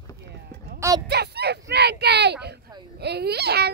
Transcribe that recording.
And this is Frankie. And he has.